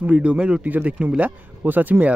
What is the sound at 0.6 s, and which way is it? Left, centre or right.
Speech, right.